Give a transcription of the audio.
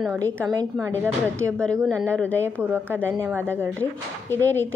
ನೋಡಿ ಕಮೆಂಟ್ ಮಾಡಿದ ಪ್ರತಿಯೊಬ್ಬರಿಗೂ ನನ್ನ ಹೃದಯಪೂರ್ವಕ ಧನ್ಯವಾದಗಳು ರೀ. ಇದೇ ರೀತಿ.